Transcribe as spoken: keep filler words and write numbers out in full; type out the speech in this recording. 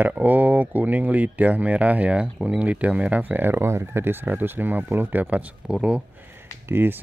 R O kuning lidah merah ya, kuning lidah merah V R O harga di seratus lima puluh dapat sepuluh di.